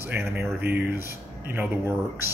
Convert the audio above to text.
Anime reviews, you know, the works.